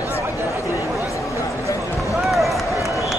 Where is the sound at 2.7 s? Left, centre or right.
Left.